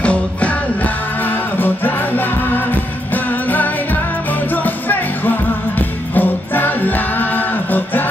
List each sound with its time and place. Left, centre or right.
0.0 s music: centre